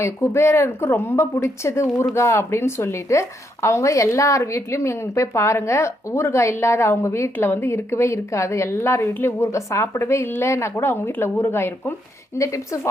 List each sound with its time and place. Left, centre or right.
0.0 s a woman's voice: left
7.3 s a woman's voice: left
12.4 s speech: left